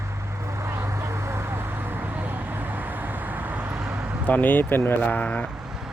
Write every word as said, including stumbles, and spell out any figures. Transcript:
ตอนนี้เป็นเวลา